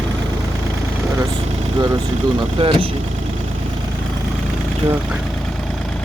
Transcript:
Зараз іду на перший. Так.